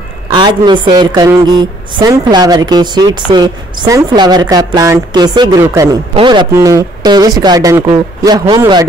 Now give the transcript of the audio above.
आज मैं शेयर करूंगी सनफ्लावर के सीड से सनफ्लावर का प्लांट कैसे ग्रो करें और अपने टेरेस गार्डन को या होम गार्डन।